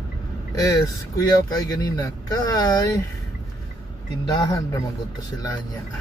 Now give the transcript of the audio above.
Es kuyaw kay ganina kay tindahan ra man gud to sila niya.